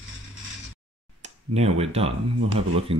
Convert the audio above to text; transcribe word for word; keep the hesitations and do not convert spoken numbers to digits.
Now we're done, we'll have a look in.